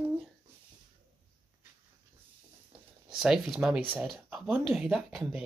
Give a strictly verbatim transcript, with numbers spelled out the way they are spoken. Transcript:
Sophie's mummy said, I wonder who that can be.